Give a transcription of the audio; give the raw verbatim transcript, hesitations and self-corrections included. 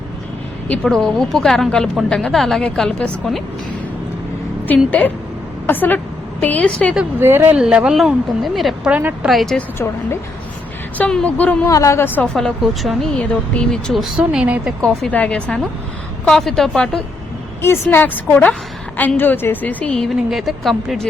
ఇప్పుడు ఉప్పు కారం కలుపుకుంటాం కదా, అలాగే కలిపేసుకొని తింటే అసలు టేస్ట్ అయితే వేరే లెవెల్లో ఉంటుంది. మీరు ఎప్పుడైనా ట్రై చేసి చూడండి. సో ముగ్గురము అలాగా సోఫాలో కూర్చొని ఏదో టీవీ చూస్తూ నేనైతే కాఫీ తాగేశాను. కాఫీతో పాటు ఈ స్నాక్స్ కూడా ఎంజాయ్ చేసేసి ఈవినింగ్ అయితే కంప్లీట్.